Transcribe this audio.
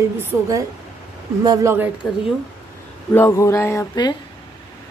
भी सो गए, मैं व्लॉग ऐड कर रही हूँ, व्लॉग हो रहा है यहाँ पे।